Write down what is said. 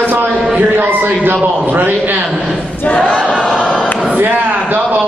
Let's all hear y'all say Dub Ohms. Ready? And Dub. Yeah, Dub.